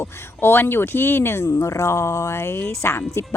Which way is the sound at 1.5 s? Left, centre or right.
Left.